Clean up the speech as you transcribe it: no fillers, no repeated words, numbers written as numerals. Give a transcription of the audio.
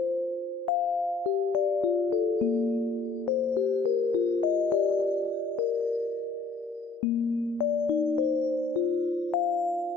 (no speech)